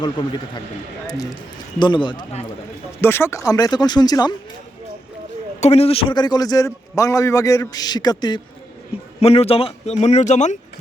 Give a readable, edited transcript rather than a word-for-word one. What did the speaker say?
কমিটিতে থাকবেন। ধন্যবাদ। ধন্যবাদ। দর্শক, আমরা এতক্ষণ শুনছিলাম কবি নজরুল সরকারি কলেজের বাংলা বিভাগের শিক্ষার্থী মনিরুজ্জামান।